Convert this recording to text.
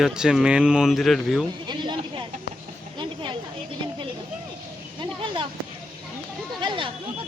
হচ্ছে মেন মন্দিরের ভিউ।